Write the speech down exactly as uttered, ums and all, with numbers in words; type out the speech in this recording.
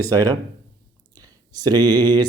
Sairam. Shri.